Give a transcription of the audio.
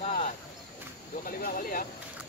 Dua kali bolak-balik ya.